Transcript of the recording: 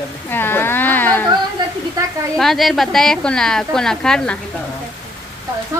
Ah. Van a hacer batallas con la Carla.